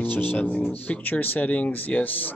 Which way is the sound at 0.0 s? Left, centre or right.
Left.